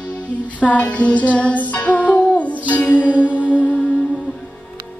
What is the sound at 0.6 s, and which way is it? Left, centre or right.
Music, left.